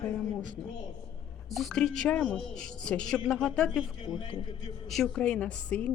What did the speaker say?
Переможна. Зустрічаємося, щоб нагадати вкотре, що Україна сильна.